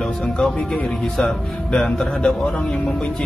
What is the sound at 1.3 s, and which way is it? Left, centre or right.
Speech, centre.